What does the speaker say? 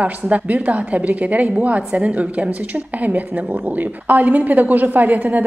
Qarşısında bir daha təbrik edərək bu hadisənin ölkəmiz üçün əhəmiyyətini vurğulayıb. Alimin pedaqoji fəaliyyətinə.